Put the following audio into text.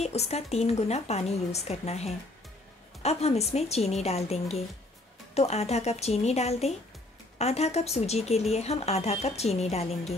उसका 3 गुना पानी यूज़ करना है। अब हम इसमें चीनी डाल देंगे। तो आधा कप चीनी डाल दें। आधा कप सूजी के लिए हम आधा कप चीनी डालेंगे।